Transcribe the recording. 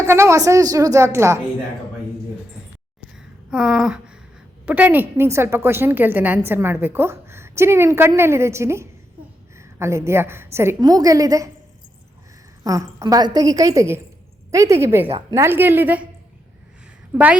ಹಾಕೋಣ, ಹೊಸ ಶೂಸ್ ಹಾಕ್ಲಾ? ಇದು ಹಾಕಪ್ಪ, ಈಸಿ ಇರುತ್ತೆ. ಪುಟಾಣಿ, ನಿಂಗೆ ಸ್ವಲ್ಪ ಕ್ವಶನ್ ಕೇಳ್ತೇನೆ, ಆನ್ಸರ್ ಮಾಡಬೇಕು. ಚಿನಿ, ನಿನ್ನ ಕಣ್ಣೆಲ್ಲಿದೆ ಚಿನಿ? ಅಲ್ಲಿದೆಯಾ? ಸರಿ, ಮೂಗೆಲ್ಲಿದೆ? ಹಾಂ, ಬಾ, ತೆಗಿ, ಕೈ ತೆಗಿ, ಕೈ ತೆಗಿ ಬೇಗ. ನಾಲ್ಗೆ ಎಲ್ಲಿದೆ? ಬಾಯಿ.